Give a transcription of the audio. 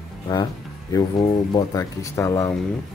tá? Eu vou botar aqui instalar um.